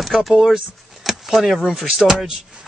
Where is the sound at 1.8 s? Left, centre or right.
Centre.